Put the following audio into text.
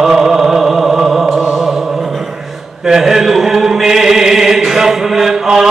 पहलू में दफन।